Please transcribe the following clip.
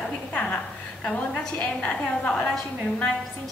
Vị khách hàng ạ. Cảm ơn các chị em đã theo dõi livestream ngày hôm nay. Xin.